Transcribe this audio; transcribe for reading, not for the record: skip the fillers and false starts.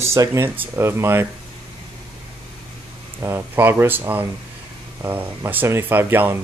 Segment of my progress on my 75-gallon.